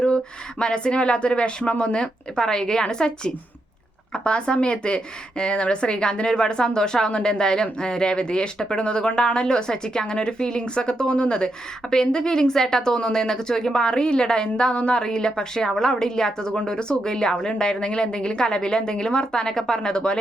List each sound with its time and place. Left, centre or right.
0.6 s a woman's voice: left